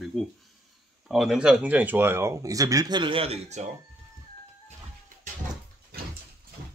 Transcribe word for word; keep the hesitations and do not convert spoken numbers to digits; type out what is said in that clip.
그리고 어, 냄새가 굉장히 좋아요. 이제 밀폐를 해야 되겠죠.